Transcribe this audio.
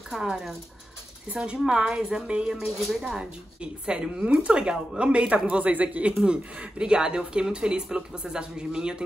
Cara. Vocês são demais, amei, amei de verdade. E, sério, muito legal. Amei estar com vocês aqui. Obrigada, eu fiquei muito feliz pelo que vocês acham de mim. Eu tenho